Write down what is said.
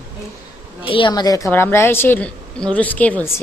এই আমাদের খাবার, আমরা এসে নুডলস খেয়ে ফেলছি।